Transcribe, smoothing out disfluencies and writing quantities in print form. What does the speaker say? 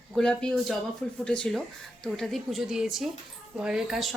গোলাপি ও জবা ফুল ফুটেছিল, তো ওটা দিয়ে পুজো দিয়েছি। ঘরের কাজ।